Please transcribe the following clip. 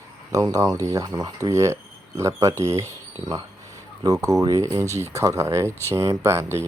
3400ဒီမှာသူ့ရဲ့လက်ပတ်တွေဒီမှာ logo တွေအင်္ကျီခေါက်ထားတယ်ဂျင်းပန်လေး။